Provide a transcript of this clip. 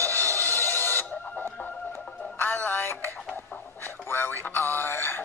I like where we are.